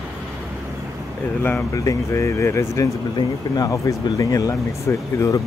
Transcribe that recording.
இதெல்லாம் பில்டிங்ஸு, இது residence building, பின்ன ஆஃபீஸ் பில்டிங் எல்லாம் மிக்ஸு. இது ஒரு